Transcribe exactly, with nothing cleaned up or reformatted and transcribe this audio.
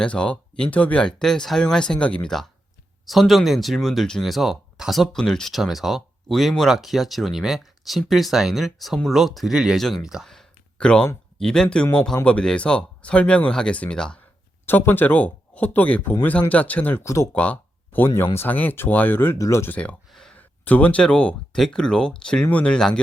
해서 인터뷰할 때 사용할 생각입니다. 선정된 질문들 중에서 다섯 분을 추첨해서 우에무라 키하치로님의 친필 사인을 선물로 드릴 예정입니다. 그럼 이벤트 응모 방법에 대해서 설명을 하겠습니다. 첫 번째로 호떡의 보물상자 채널 구독과 본 영상의 좋아요를 눌러주세요. 두 번째로 댓글로 질문을 남겨.